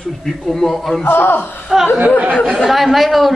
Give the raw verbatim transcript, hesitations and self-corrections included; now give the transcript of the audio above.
Wie kom maar aan? Oh, daai my ou.